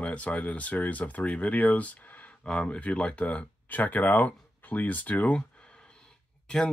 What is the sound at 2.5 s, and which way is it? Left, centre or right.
Speech, centre.